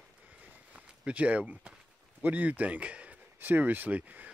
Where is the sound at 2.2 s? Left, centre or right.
Right.